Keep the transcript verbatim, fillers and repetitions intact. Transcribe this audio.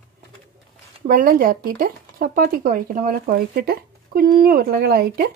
വെള്ളം ചേർത്തിട്ട് ചപ്പാത്തി കുഴക്കണ പോലെ കുഴച്ചിട്ട് കുഞ്ഞു ഉരുളകളായിട്ട്.